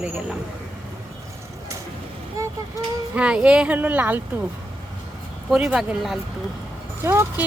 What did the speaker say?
গেলাম। হ্যাঁ, এ হলো লালটু, পরিবাগের লালটু। চকি।